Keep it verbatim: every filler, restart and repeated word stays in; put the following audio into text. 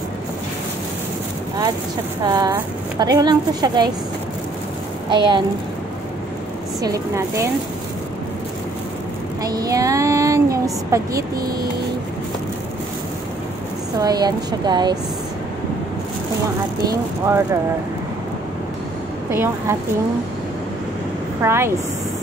At saka, pareho lang to siya guys. Ayan. Silip natin. Ayan, yung spaghetti. So, ayan siya guys. Ito yung ating order. Ito yung ating fries.